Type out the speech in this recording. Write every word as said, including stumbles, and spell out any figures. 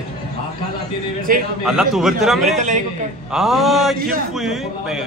Acá la tiene Sí. Hazla tú, Berterame. Ahorita le digo que. Ay, ¿quién fue?